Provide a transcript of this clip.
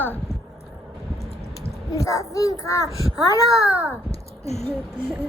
Singha, hello.